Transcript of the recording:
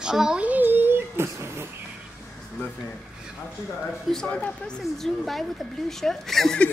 Left hand. You saw that person zoom by with a blue shirt?